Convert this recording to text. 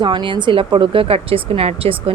Onions ఇలా పొడుగ్గా cut చేసుకుని యాడ్ చేసుకొని.